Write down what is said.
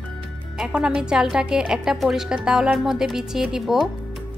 এখন আমি চালটাকে একটা পরিষ্কার তাওলার মধ্যে বিছিয়ে দিব।